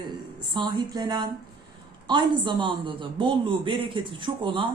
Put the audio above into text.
Sahiplenen, aynı zamanda da bolluğu, bereketi çok olan.